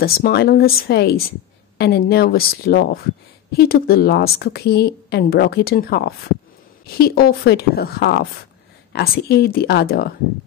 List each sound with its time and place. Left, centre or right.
0.0 s a woman's voice: left